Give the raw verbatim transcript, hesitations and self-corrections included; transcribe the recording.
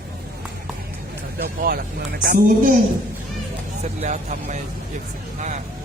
ศาลเจ้าพ่อหลักเมืองนะครับ ศูนย์หนึ่ง เสร็จแล้วทำไมเอฟสิบห้า